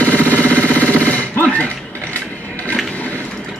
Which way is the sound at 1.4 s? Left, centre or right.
Left.